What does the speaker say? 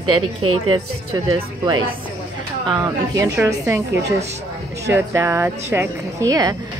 Dedicated to this place. If you're interested, you just should check here.